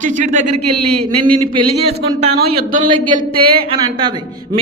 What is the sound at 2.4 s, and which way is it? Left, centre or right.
Speech, right.